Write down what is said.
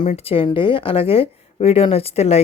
Comment చేయండి. అలాగే video నచ్చితే లైక్.